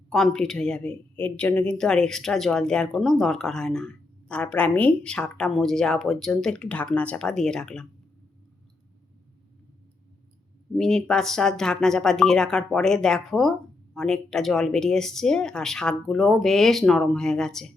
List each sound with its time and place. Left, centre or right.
0.1 s speech: centre
10.8 s speech: centre